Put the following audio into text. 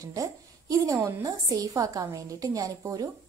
ഇതിനെ ഒന്ന് സേഫ് ആക്കാൻ വേണ്ടിയിട്ട് ഞാനിപ്പോൾ ഒരു